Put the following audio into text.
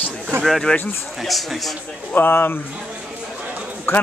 Congratulations. Thanks. What kind